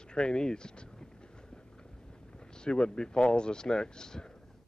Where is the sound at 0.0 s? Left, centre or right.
Centre.